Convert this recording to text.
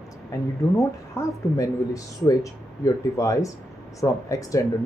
And you do not have to manually switch your device from extended.